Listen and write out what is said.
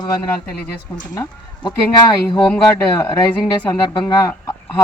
వందనాలు తెలియజేసుకుంటున్నా. ముఖ్యంగా ఈ home guard rising day సందర్భంగా.